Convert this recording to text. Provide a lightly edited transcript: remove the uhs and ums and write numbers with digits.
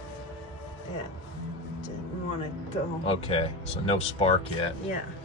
Yeah, didn't want to go. Okay, so no spark yet. Yeah.